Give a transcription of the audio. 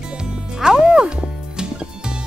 เอา